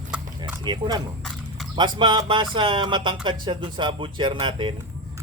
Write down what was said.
Yan, sige, kunan mo. Mas matangkad siya dun sa butcher natin.